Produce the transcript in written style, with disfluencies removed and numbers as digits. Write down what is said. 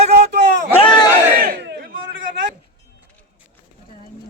నాయకత్వం! జగన్మోహన్ రెడ్డి గారి.